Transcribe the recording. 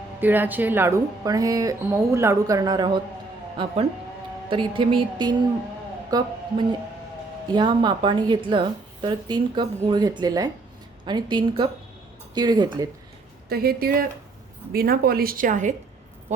तिळाचे लाडू, पण हे मऊ लाडू करणार आहोत आपण. तर इथे मी 3 कप म्हणजे ह्या मापाने घेतलं तर 3 कप गूळ घेतलेला आहे आणि 3 कप तीळ घेतलेत. तर हे तीळ बिना पॉलिशचे आहेत.